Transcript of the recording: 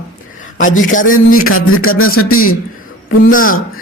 अधिकाऱ्यांनी खात्री करण्यासाठी पुन्हा.